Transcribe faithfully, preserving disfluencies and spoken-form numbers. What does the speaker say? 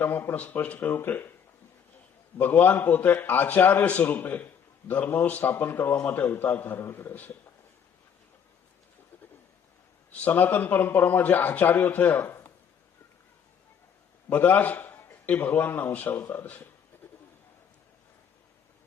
પણ સ્પષ્ટ કહ્યું કે ભગવાન પોતે આચાર્ય સ્વરૂપે ધર્મનું સ્થાપન કરવા માટે અવતાર ધારણ કરે છે. સનાતન પરંપરામાં જે આચાર્યો થયા, બધા જ એ ભગવાનના અંશ અવતાર છે.